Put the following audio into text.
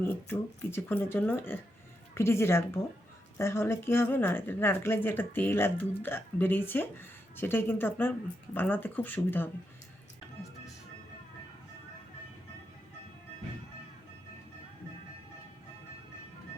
একটু কিছুক্ষণের জন্য ফ্রিজে রাখবো, তাহলে কী হবে না, নারকেলের যে একটা তেল আর দুধ বেরিয়েছে সেটাই কিন্তু আপনার বানাতে খুব সুবিধা হবে।